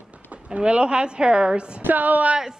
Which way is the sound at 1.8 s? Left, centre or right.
Right.